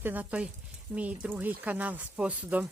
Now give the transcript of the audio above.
На той мій другий канал з посудом.